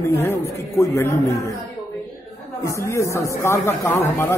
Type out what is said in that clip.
नहीं है, उसकी कोई वैल्यू नहीं है। इसलिए संस्कार का काम हमारा।